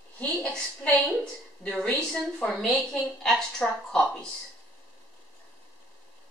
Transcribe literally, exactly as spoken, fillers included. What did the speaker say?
He explained the reason for making extra copies.